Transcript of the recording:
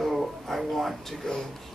So I want to go.